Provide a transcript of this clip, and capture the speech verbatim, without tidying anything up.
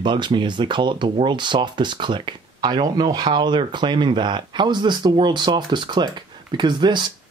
Bugs me is they call it the world's softest click. I don't know how they're claiming that. How is this the world's softest click? Because this